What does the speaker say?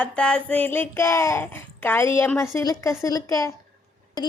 ஆத்தா சிலுக்க, காளியம்மா சிலுக்க சிலுக்க.